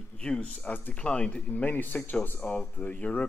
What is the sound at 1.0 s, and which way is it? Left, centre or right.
Speech, centre.